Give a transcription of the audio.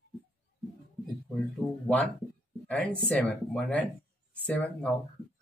equal to 1 and 7, 1 and 7. Now.